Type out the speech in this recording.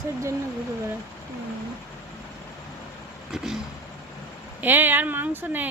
জন্য ঘুরে বেড়াচ্ছে। এই আর মাংস নেই।